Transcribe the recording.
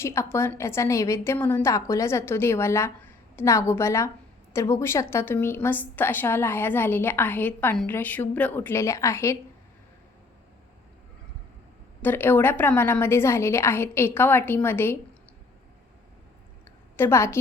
आपण याचा नैवेद्य म्हणून दाखवला जातो देवाला, नागोबाला. तर बघू शकता तुम्ही, मस्त अशा लाह्या झालेल्या आहेत, पांढऱ्या शुभ्र उठलेल्या आहेत. तर एवढ्या प्रमाणामध्ये झालेले आहेत एका वाटीमध्ये. तर बाकी.